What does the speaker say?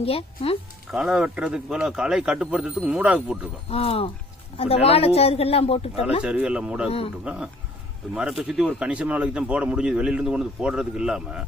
களை வெட்டுறதுக்கு போல களை கட்டுப்படுத்துறதுக்கு மூடாக்கு போட்டிருக்கோம். அந்த வாழைச்சாறுகள்லாம் போட்டுட்டோம்னா வாழைச்சருகு எல்லாம் மூடாக்கு போட்டிருக்கோம். மரத்தை சுற்றி ஒரு கணிசமான அளவுக்கு தான் போட முடிஞ்சது, வெளியிலேருந்து கொண்டு வந்து போடுறதுக்கு இல்லாமல்.